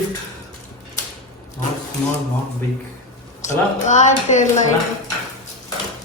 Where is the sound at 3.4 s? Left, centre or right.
Left.